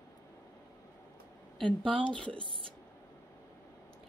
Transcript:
And Balthus.